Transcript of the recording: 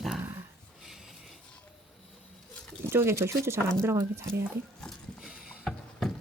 이쪽에 저 휴지 잘 안 들어가게 잘해야 돼.